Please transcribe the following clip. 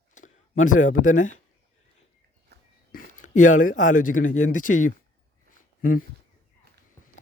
മനസ്സിലായോ? അപ്പോൾ തന്നെ ഇയാൾ ആലോചിക്കണേ എന്ത് ചെയ്യും.